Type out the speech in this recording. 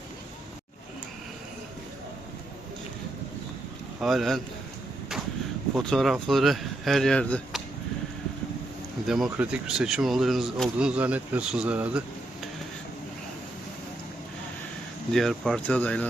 Halen fotoğrafları her yerde. Demokratik bir seçim olduğunu zannetmiyorsunuz herhalde. Diğer parti adayları.